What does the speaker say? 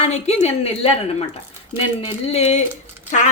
దానికి నిన్న వెళ్ళారనమాట. నిన్న వెళ్ళి.